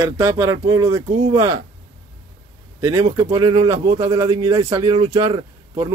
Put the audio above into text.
Libertad para el pueblo de Cuba. Tenemos que ponernos las botas de la dignidad y salir a luchar por